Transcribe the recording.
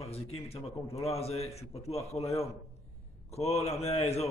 מחזיקים את המקום תורה הזה שהוא פתוח כל היום. כל עמי האזור.